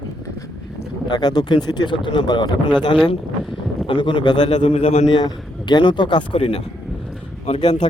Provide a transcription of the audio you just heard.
ঢাকা দক্ষিণ সিটি 70 নম্বর ওয়ার্ড। আপনারা জানেন আমি কোনো বেজাইলা জমি জমা নিয়ে জ্ঞানও তো কাজ করি না, আমার জ্ঞান থাকে।